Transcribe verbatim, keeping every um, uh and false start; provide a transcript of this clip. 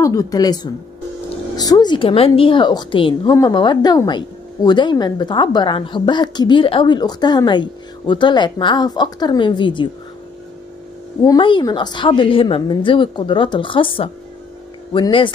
والتلاسن. سوزي كمان ليها أختين هما مودة ومي، ودايما بتعبر عن حبها الكبير قوي لأختها مي، وطلعت معاها في أكتر من فيديو. ومي من أصحاب الهمم، من ذوي القدرات الخاصة، والناس.